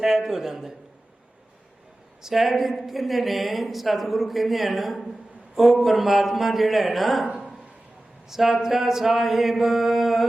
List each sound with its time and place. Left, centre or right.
0.0 s a man's voice: centre
2.2 s a woman's voice: centre
8.3 s a woman's voice: centre